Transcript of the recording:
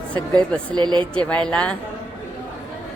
सगळे बसलेले आहेत जेवायला.